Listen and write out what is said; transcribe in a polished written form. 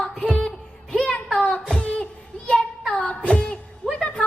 กที เที่ยงตอกที เย็นตอกทีอุ้ยถ้าท